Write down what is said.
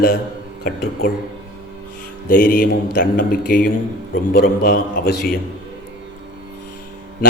கற்றுக்கொள். தைரியமும் தன்னம்பிக்கையும் ரொம்ப ரொம்ப அவசியம்.